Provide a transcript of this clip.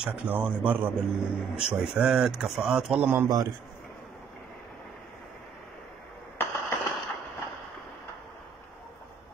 شكلها هون برا بالشويفات كفاءات، والله ما بعرف.